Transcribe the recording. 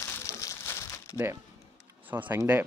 Đệm, so sánh đệm.